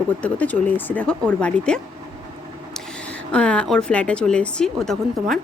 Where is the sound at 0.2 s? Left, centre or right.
Centre.